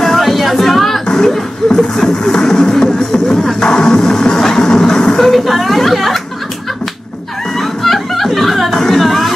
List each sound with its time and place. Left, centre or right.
0.0 s music: centre
1.0 s music: centre
5.2 s a sound: centre
7.5 s music: centre